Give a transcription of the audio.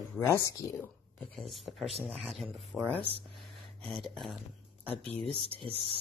Rescue, because the person that had him before us had abused his